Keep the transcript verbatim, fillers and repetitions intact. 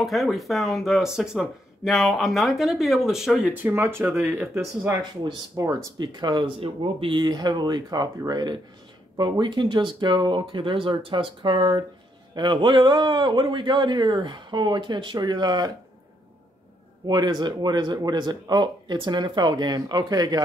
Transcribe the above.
Okay, we found uh, six of them. Now, I'm not gonna be able to show you too much of the, if this is actually sports, because it will be heavily copyrighted. But we can just go, okay, there's our test card. And look at that, what do we got here? Oh, I can't show you that. What is it? What is it? What is it? Oh, it's an N F L game. Okay, guys.